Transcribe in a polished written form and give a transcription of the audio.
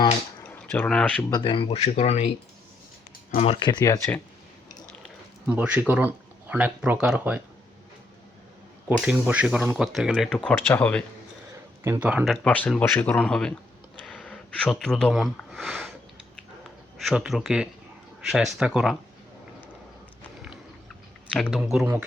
চরণের আশীর্বাদে আমি বশীকরণেই আমার খ্যাতি আছে। বশীকরণ অনেক প্রকার হয়। কঠিন বশীকরণ করতে গেলে একটু খরচা হবে, কিন্তু 100% বশীকরণ হবে। শত্রু দমন, শত্রুকে শায়েস্তা করা, একদম গুরুমুখী।